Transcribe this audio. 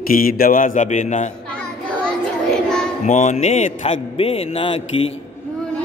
কি দেওয়া যাবে না? মনে থাকবে না কি?